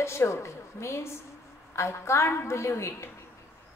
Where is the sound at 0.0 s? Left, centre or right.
Left.